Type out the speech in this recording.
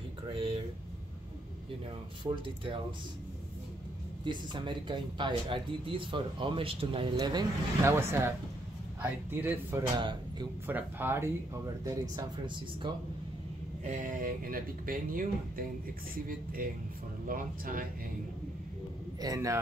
He created, you know, full details. This is American Empire. I did this for homage to 9/11. That was I did it for a party over there in San Francisco, and in a big venue. Then exhibit and for a long time, and.